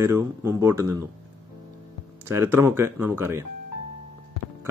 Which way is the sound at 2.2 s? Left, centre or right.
Centre.